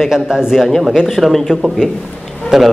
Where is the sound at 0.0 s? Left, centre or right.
Centre.